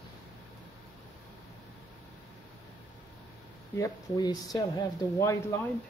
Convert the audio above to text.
Yep, we still have the white line.